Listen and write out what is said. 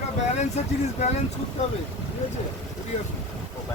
ব্যালেন্সের জিনিস ব্যালেন্স করতে হবে, ঠিক আছে? ঠিক আছে।